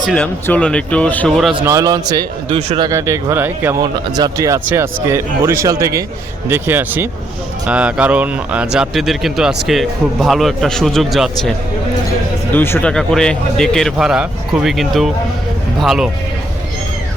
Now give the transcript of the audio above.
ছিলাম, চলুন একটু শুভরাজ 9 লঞ্চে 200 টাকা ডেক ভাড়ায় কেমন যাত্রী আছে আজকে বরিশাল থেকে দেখে আসি। কারণ যাত্রীদের কিন্তু আজকে খুব ভালো একটা সুযোগ যাচ্ছে। 200 টাকা করে ডেকের ভাড়া খুবই কিন্তু ভালো।